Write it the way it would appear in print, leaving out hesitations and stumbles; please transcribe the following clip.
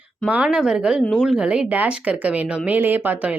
மாணவர்கள் நூல்களை டேஷ் கற்க வேண்டும். மேலேயே பார்த்தோம்.